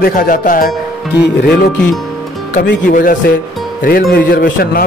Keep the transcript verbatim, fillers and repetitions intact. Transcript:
देखा जाता है कि रेलों की कमी की वजह से रेल में रिजर्वेशन ना।